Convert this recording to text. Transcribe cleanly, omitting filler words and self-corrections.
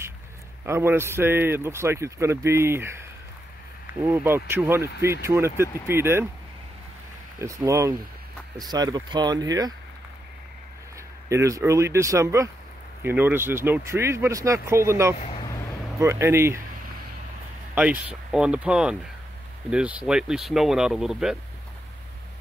I want to say it looks like it's going to be about 200 feet, 250 feet in. It's along the side of a pond here. It is early December. You notice there's no trees, but it's not cold enough for any ice on the pond. It is slightly snowing out a little bit.